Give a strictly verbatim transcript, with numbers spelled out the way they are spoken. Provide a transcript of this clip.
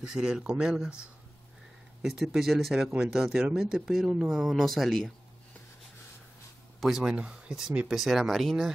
Que sería el comealgas. Este pez ya les había comentado anteriormente, pero no, no salía. Pues bueno, esta es mi pecera marina.